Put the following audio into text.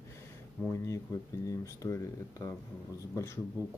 Мой ник в Epic Games Store, это с большой буквы.